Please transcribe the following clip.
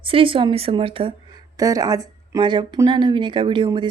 श्री स्वामी समर्थ. तर आज माझ्या पुन्हा नवीन एका व्हिडिओमध्ये.